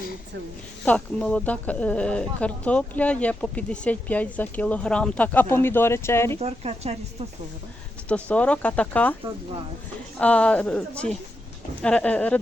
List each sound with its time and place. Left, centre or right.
0.9 s speech: centre
6.4 s speech: right
8.0 s speech: centre
10.2 s speech: centre